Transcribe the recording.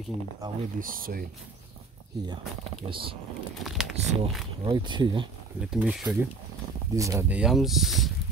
Taking away this soil here. Yes, so right here, let me show you. These are the yams.